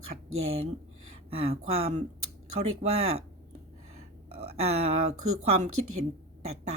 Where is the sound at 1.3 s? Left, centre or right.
Right.